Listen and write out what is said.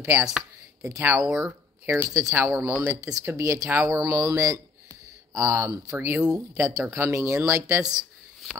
Past the Tower. Here's the Tower moment. This could be a Tower moment for you that they're coming in like this.